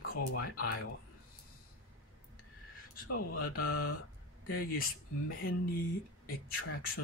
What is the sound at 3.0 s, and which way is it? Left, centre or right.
Speech, left.